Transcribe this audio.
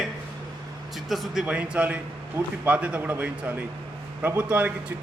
చిత్తశుద్ధి వహించాలి, పూర్తి బాధ్యత కూడా వహించాలి. ప్రభుత్వానికి.